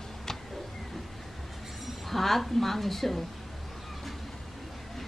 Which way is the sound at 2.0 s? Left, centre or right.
Centre.